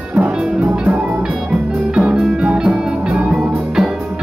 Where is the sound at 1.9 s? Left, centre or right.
Right.